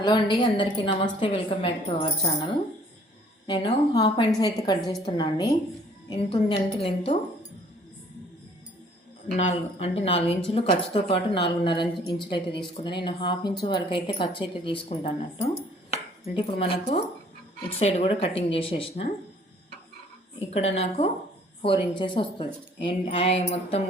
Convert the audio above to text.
Hello అండి, అందరికీ నమస్తే. Welcome back to our channel. నేను హాఫ్ హ్యాండ్స్ అయితే కట్ చేస్తున్నా అండి. ఎంత ఉంది అంటే లెంత్ 4, అంటే 4 ఇంచులు ఖర్చుతో పాటు 4.5 ఇంచులు అయితే తీసుకున్నాను. నేను హాఫ్ ఇంచు వరకు అయితే ఖర్చు అయితే తీసుకుంటాను అన్నట్టు. అంటే ఇప్పుడు మనకు ఇటు సైడ్ కూడా కటింగ్ చేసేసిన, ఇక్కడ నాకు 4 ఇంచెస్ వస్తుంది. మొత్తం.